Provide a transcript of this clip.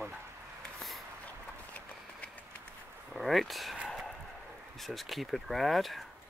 All right. He says, keep it rad.